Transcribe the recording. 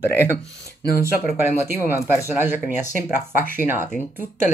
Non so per quale motivo, ma è un personaggio che mi ha sempre affascinato in tutte le